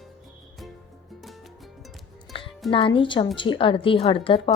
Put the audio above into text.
નાની ચમચી અડધી હળદર.